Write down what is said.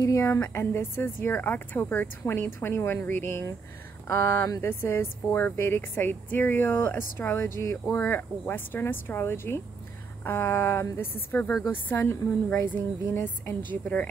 Medium, and this is your October 2021 reading. This is for Vedic Sidereal astrology or Western astrology. This is for Virgo Sun, Moon, Rising, Venus, and Jupiter.